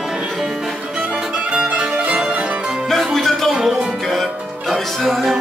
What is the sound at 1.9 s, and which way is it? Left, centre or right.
Music, right.